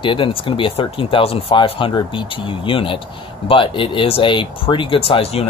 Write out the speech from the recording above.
And it's going to be a 13,500 BTU unit, but it is a pretty good sized unit.